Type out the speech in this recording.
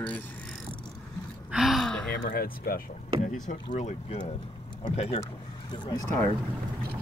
The Hammerhead Special. Yeah, he's hooked really good. Okay, here. He's tired.